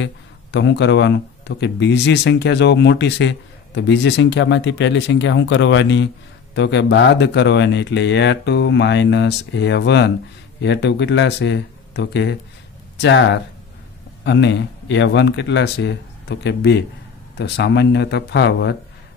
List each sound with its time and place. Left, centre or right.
0.0 s speech: left